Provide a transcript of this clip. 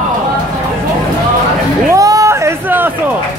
와, S 나왔어.